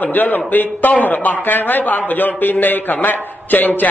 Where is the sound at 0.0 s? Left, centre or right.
Left.